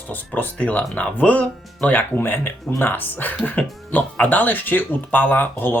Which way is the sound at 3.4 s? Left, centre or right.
Left.